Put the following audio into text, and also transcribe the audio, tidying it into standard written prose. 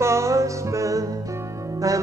Bend.